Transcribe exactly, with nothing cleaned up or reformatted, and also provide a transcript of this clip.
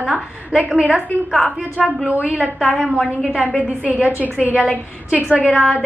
ना, लाइक मेरा स्किन काफ़ी अच्छा ग्लोई लगता है मॉर्निंग के टाइम पे, this area, cheeks area, like cheeks वगैरह।